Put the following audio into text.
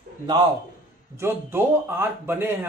Now जो दो arc बने हैं।